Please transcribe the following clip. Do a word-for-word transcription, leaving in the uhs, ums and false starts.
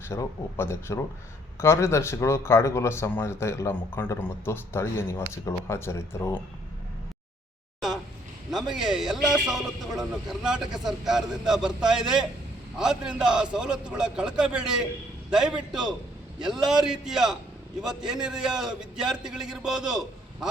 ಅಧ್ಯಕ್ಷರು, ಉಪಾಧ್ಯಕ್ಷರು, ಕಾರ್ಯದರ್ಶಿಗಳು, ಕಾಡುಗೊಲ್ಲ ಸಮಾಜದ ಎಲ್ಲ ಮುಖಂಡರು ಮತ್ತು ಸ್ಥಳೀಯ ನಿವಾಸಿಗಳು ಹಾಜರಿದ್ದರು. ನಮಗೆ ಎಲ್ಲ ಸವಲತ್ತುಗಳನ್ನು ಕರ್ನಾಟಕ ಸರ್ಕಾರದಿಂದ ಬರ್ತಾ ಇದೆ. ಆದ್ದರಿಂದ ಆ ಸವಲತ್ತುಗಳ ಕಳ್ಕೋಬೇಡಿ ದಯವಿಟ್ಟು. ಎಲ್ಲ ರೀತಿಯ ಇವತ್ತೇನಿದೆಯ ವಿದ್ಯಾರ್ಥಿಗಳಿಗಿರ್ಬೋದು.